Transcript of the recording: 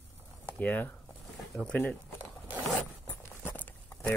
Yeah, open it. There.